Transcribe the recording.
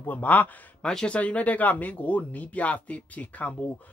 ပွဲမှာ Manchester United ကမင်းကိုနည်းပြအသစ်ဖြစ်ခန့်ဖို့